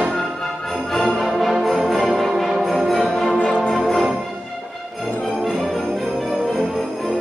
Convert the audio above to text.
(no speech)